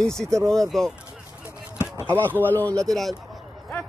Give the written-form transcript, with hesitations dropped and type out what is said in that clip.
Insiste Roberto. Abajo balón lateral.